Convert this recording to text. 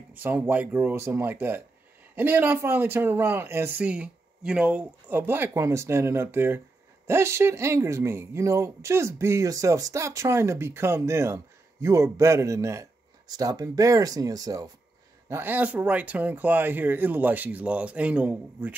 Some white girl or something like that. And then I finally turn around and see, you know, a black woman standing up there. That shit angers me. You know, just be yourself. Stop trying to become them. You are better than that. Stop embarrassing yourself. Now, as for Right Turn Clyde here, it looked like she's lost. Ain't no